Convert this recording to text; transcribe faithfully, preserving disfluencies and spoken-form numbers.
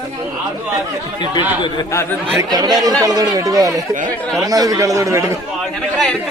అది కరుణానిధి కళ్ళజోడు పెట్టుకోవాలి, కరుణానిధి కళ్ళజోడు పెట్టుకో.